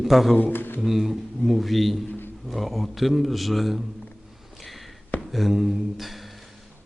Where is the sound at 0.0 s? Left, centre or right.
Centre.